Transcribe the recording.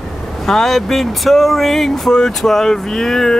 I've been touring for 12 years.